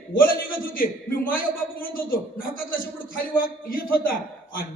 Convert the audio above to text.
ओळ निघत होते. मी माय बापू म्हणत होतो, नाकातला शेंबूड खाली वाक येत होता आणि.